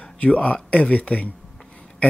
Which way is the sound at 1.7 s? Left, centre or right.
Left.